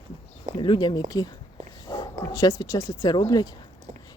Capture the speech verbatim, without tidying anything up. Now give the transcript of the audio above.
людям, які час від часу це роблять.